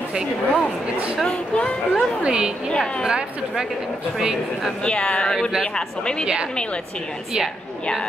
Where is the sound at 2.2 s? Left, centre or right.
Centre.